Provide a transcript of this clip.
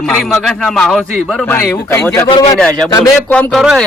મગજના માહોશી, બરોબર, એવું કઈ છે, બરોબર. તમે એક કામ કરો.